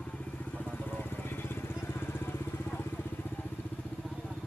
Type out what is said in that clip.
เขานั่งมารอ